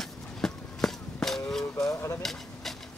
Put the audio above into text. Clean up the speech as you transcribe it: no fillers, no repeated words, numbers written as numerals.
Bah, à la mairie.